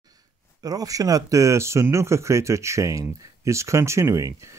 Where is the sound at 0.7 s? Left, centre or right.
Right.